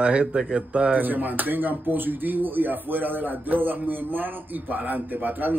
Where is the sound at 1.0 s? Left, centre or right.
Right.